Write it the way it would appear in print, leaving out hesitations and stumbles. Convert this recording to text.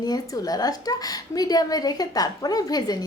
নিয়ে চুলা রাসটা মিডিয়ামে রেখে তারপরে ভেজে।